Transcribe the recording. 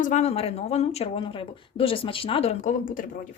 З вами мариновану червону рибу. Дуже смачна до ранкових бутербродів.